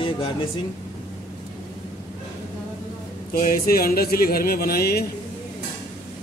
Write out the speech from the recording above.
ये गार्निशिंग। तो ऐसे ही अंडा चिली घर में बनाइए।